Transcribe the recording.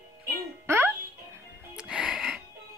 응?